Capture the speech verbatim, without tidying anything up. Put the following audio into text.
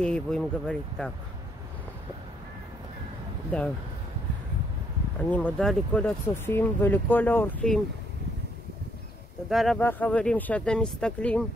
Будем говорить так. Да. אני מודה לכל הצופים ולכל האורחים. תודה רבה חברים שאתם מסתכלים.